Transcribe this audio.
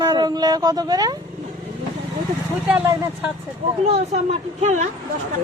আর ওগুলো কত করে? ওগুলো সব মাটি খেলনা 10 টাকা।